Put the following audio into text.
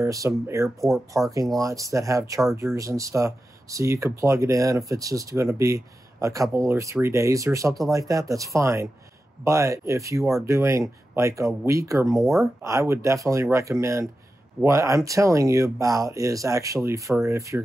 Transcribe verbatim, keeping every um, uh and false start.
There are some airport parking lots that have chargers and stuff, so you could plug it in if it's just gonna be a couple or three days or something like that. That's fine. But if you are doing like a week or more, I would definitely recommend what I'm telling you about is actually for if you're